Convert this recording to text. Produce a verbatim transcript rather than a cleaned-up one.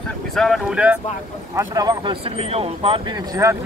الوزارة الأولى عندنا وقفة سلمية ومطالبين بجهات.